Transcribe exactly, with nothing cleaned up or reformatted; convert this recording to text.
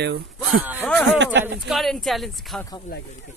Challenge, current challenge खा खाउ लाग्यो।